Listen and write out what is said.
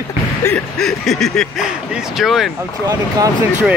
He's chewing. I'm trying to concentrate.